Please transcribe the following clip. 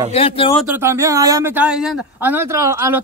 Este otro también, allá me estaba diciendo, a los.